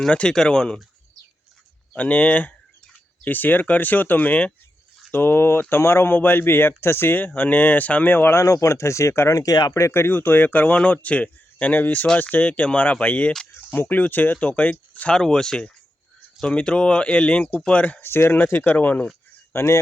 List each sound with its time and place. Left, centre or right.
0.1 s speech: centre
2.0 s speech: left
5.1 s speech: left
6.1 s speech: left
7.3 s speech: left
8.1 s speech: left
8.4 s speech: left
13.7 s speech: left
14.4 s speech: left
15.1 s speech: centre
18.0 s speech: left
19.5 s speech: left